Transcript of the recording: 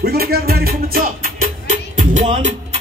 We're gonna get ready from the top. 1.